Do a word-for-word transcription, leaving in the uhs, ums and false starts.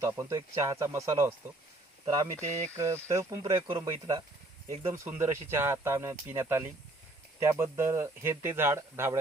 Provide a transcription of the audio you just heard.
आपण तो एक चहाचा मसाला असतो. तर आम्ही ते एक तो पण प्रयोग करून बघितला, एकदम सुंदर अशी चहा आता आम्ही पिण्यात आली. त्याबद्दल हे ते झाड धाबळ्या.